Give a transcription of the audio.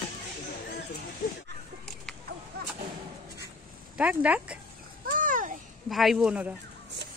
ডাক ডাক, ভাই বোন ওরা।